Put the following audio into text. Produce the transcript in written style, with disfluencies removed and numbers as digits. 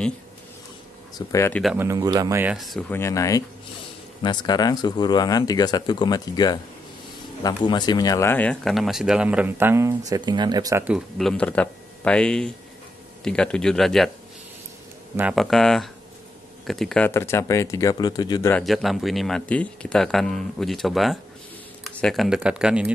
Supaya tidak menunggu lama ya, suhunya naik. Nah, sekarang suhu ruangan 31,3. Lampu masih menyala ya, karena masih dalam rentang settingan F1, belum tercapai 37 derajat. Nah, apakah ketika tercapai 37 derajat lampu ini mati? Kita akan uji coba. Saya akan dekatkan ini.